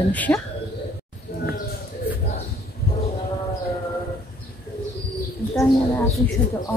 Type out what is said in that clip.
Ano siya? Puntahan natin siya doon.